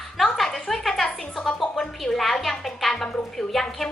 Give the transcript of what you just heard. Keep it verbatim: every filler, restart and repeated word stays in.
นอกจากจะช่วยขจัดสิ่งสกปรกบนผิวแล้วยังเป็นการบำรุงผิวอย่างเข้ม